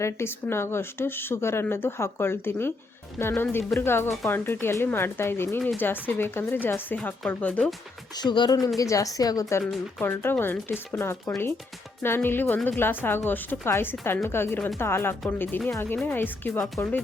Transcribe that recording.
2 tea spoon ಆಗುವಷ್ಟು sugar ಅನ್ನೋದು ಹಾಕ್ಕೊಳ್ತೀನಿ. ನಾನೊಂದು ಇಬ್ರಿಗಾಗೋ ಕ್ವಾಂಟಿಟಿಯಲ್ಲಿ ಮಾಡ್ತಾಯಿದ್ದೀನಿ. ನೀವು ಜಾಸ್ತಿ ಬೇಕಂದರೆ ಜಾಸ್ತಿ ಹಾಕ್ಕೊಳ್ಬೋದು. ಶುಗರು ನಿಮಗೆ ಜಾಸ್ತಿ ಆಗುತ್ತೆ ಅಂದ್ಕೊಂಡ್ರೆ 1 ಟೀ ಸ್ಪೂನ್ ಹಾಕ್ಕೊಳ್ಳಿ. ನಾನಿಲ್ಲಿ ಒಂದು ಗ್ಲಾಸ್ ಆಗುವಷ್ಟು ಕಾಯಿಸಿ ತಣ್ಣಗಾಗಿರುವಂಥ ಹಾಲು ಹಾಕ್ಕೊಂಡಿದ್ದೀನಿ. ಹಾಗೆಯೇ ಐಸ್ ಕ್ಯೂಬ್ ಹಾಕ್ಕೊಂಡು.